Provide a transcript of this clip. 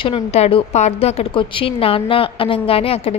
ఉంటాడు. పార్థు అక్కడికి వచ్చి నాన్న అనగానే అక్కడి